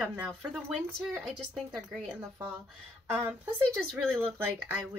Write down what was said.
Now for the winter, I just think they're great in the fall. Plus they just really look like I would.